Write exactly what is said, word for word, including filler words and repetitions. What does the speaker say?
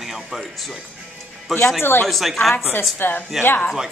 Out boats, like boats take, You have to like boats take effort. access them. Yeah. Yeah, like, like.